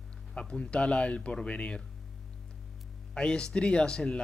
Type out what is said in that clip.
Apuntala el porvenir. Hay estrías en la